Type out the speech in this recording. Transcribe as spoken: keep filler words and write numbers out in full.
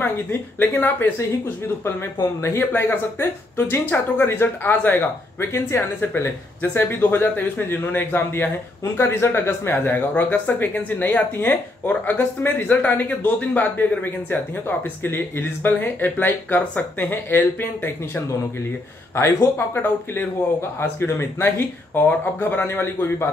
मांगी थी, लेकिन आप ऐसे ही कुछ भी दुपल में फॉर्म नहीं अप्लाई कर सकते। तो जिन छात्रों का रिजल्ट आ जाएगा वैकेंसी आने से पहले, जैसे अभी दो हज़ार तेईस में जिन्होंने एग्जाम दिया है उनका रिजल्ट अगस्त में आ जाएगा और अगस्त तक वैकेंसी नहीं आती है और अगस्त में रिजल्ट आने के दो दिन बाद भी अगर वैकेंसी आती है तो आप इसके लिए एलिजिबल हैं, अप्लाई कर सकते हैं L P and technician दोनों के लिए। I hope आपका डाउट क्लियर हुआ होगा। आज की वीडियो में इतना ही और अब घबराने वाली कोई भी बात।